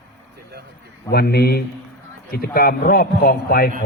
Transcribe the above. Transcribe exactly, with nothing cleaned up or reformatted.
วันนี้กิจกรรมรอบกองไฟของ